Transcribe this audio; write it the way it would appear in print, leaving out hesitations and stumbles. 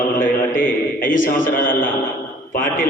ఉండదు కాబట్టి 5 సంవత్సరాల పార్టీ.